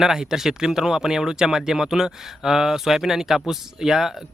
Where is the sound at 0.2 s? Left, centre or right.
Centre.